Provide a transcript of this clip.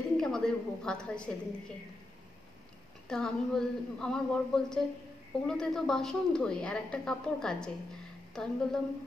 যেদিনকে আমাদের বৌভাত হয় সেদিনকে। তা আমার বর বলছে ওগুলোতে তো বাসন ধোয় আর একটা কাপড় কাচে। তো আমি বললাম।